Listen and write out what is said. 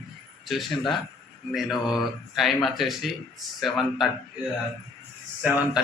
చూసిండ్రా, నేను టైం వచ్చేసి 7:30. 7:30.